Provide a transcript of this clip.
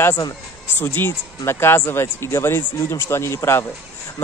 Обязан судить, наказывать и говорить людям, что они не правы.